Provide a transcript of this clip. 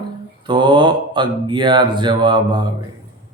તો 11 જવાબ આવે.